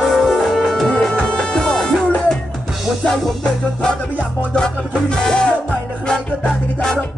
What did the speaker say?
Come on, you live. หัวใจผมเหนื่อยจนท้อแต่ไม่อยากมองย้อนกลับไปที่เริ่มใหม่นะใครก็ได้แต่ก็จะรับ